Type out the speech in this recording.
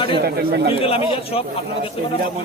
Entertainment. সব আপনারা দেখতে পারেন।